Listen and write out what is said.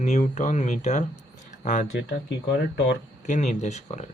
Newton metre, আর যেটা কি করে? টর্ককে নির্দেশ করে।